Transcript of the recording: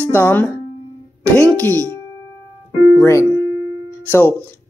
Thumb, pinky, ring. So